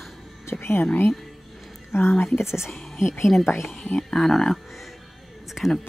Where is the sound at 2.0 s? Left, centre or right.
Left.